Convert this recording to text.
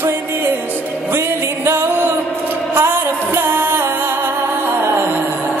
Reindeers really know how to fly.